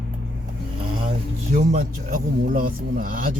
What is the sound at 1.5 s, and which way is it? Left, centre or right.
Speech, right.